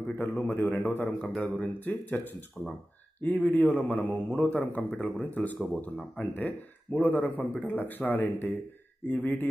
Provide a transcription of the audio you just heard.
కంప్యూటర్లు మరియు రెండవ తరం కంప్యూటర్ల గురించి చర్చించుకున్నాం. ఈ వీడియోలో మనము మూడవ తరం కంప్యూటర్ల గురించి తెలుసుకోబోతున్నాం. అంటే మూడవ తరం కంప్యూటర్ లక్షణాలు ఏంటి, ఈ వీటి